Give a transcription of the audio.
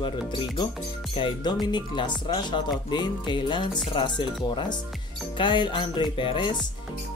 Rodrigo, kay Dominic Lastra, shoutout din kay Lance Russell Porras, Kyle Andre Perez,